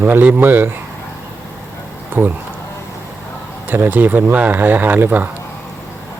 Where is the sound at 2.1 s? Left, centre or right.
Right.